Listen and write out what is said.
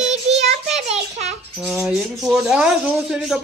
Video पे देखा। हाँ ये भी फोड़, हाँ जोर से नहीं।